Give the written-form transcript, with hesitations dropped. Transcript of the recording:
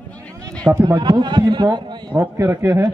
काफी मजबूत टीम को रोक के रखे हैं।